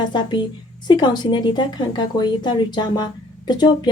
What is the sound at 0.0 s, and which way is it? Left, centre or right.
A woman's voice, centre.